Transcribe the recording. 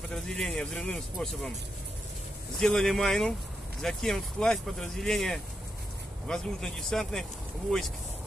Подразделения взрывным способом сделали майну, затем вплавь подразделения воздушно-десантных войск.